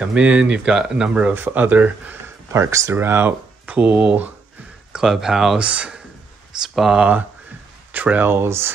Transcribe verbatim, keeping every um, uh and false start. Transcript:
Come in, you've got a number of other parks throughout, pool, clubhouse, spa, trails.